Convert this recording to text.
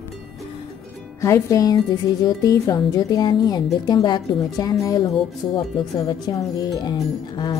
Hi friends, this is Jyoti from Jyoti Rani and welcome back to my channel. Hope so आप लोग सब अच्छे होंगे। And